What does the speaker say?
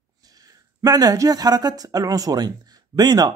معناه جهة حركة العنصرين بين.